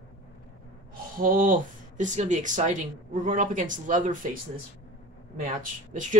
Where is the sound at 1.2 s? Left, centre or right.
Right.